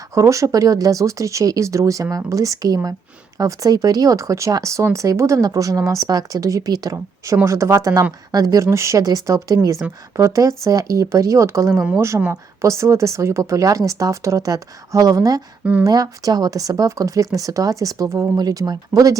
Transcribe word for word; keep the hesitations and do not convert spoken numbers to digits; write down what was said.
Хороший період для зустрічей із друзями, близькими. В цей період, хоча Сонце і буде в напруженому аспекті до Юпітеру, що може давати нам надмірну щедрість та оптимізм, проте це і період, коли ми можемо посилити свою популярність та авторитет. Головне – не втягувати себе в конфліктні ситуації з впливовими людьми. Буде.